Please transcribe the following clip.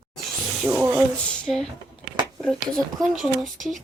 Все, вже уроки закончені. Скільки?